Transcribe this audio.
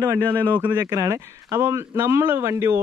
വണ്ടി നന്നായി നോക്കുന്ന ചെക്കനാണ്. അപ്പം നമ്മൾ വണ്ടി